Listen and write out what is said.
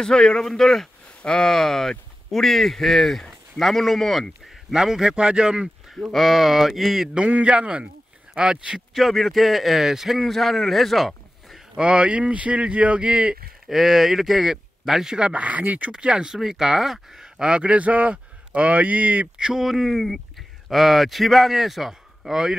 그래서 여러분들 우리 나무농원 나무백화점 이 농장은 직접 이렇게 생산을 해서 임실 지역이 이렇게 날씨가 많이 춥지 않습니까? 그래서 이 추운 지방에서.